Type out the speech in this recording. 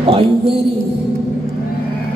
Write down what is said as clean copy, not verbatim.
Are you ready?